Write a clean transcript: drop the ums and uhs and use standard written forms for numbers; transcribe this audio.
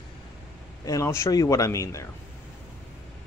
And I'll show you what I mean there.